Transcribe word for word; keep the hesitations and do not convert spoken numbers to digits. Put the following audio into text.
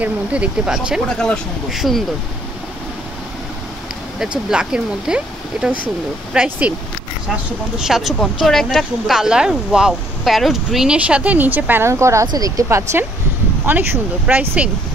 এর মধ্যে দেখতে পাচ্ছেন। সবকটা কালার সুন্দর। সুন্দর। এটা হচ্ছে ব্ল্যাকের মধ্যে, এটাও সুন্দর। প্রাইস সেম সাতশো পঞ্চাশ। সাতশো পঞ্চাশ। একটা colour, wow, parrot গ্রিনের সাথে নিচে প্যানেল করা আছে, দেখতে পাচ্ছেন, অনেক সুন্দর। Price same.